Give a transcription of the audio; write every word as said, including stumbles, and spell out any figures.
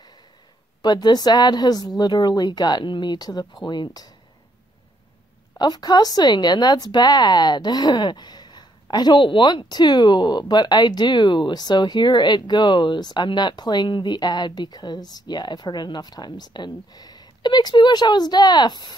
But this ad has literally gotten me to the point of cussing, and that's bad. I don't want to, but I do, so here it goes. I'm not playing the ad because, yeah, I've heard it enough times, and it makes me wish I was deaf.